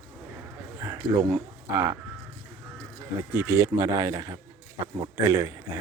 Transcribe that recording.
ลง ใน GPS มาได้นะครับ ปักหมุดได้เลยนะฮะ